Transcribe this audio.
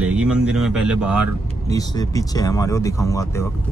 लेगी मंदिर में, पहले बाहर इस पीछे है हमारे, वो दिखाऊंगा आते वक्त।